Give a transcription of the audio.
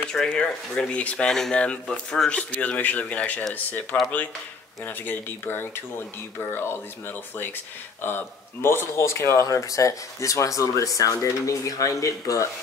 Right here, we're going to be expanding them, but first we have to make sure that we can actually have it sit properly. We're going to have to get a deburring tool and deburr all these metal flakes. Most of the holes came out 100%. This one has a little bit of sound deadening behind it, but